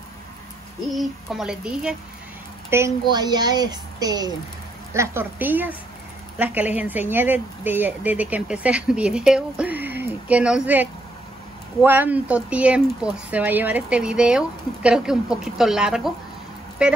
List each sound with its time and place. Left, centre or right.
0.9 s a woman's voice: centre